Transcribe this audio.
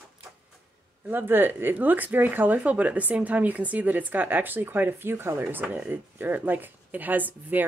I love it looks very colorful, but at the same time you can see that it's got actually quite a few colors in it. It has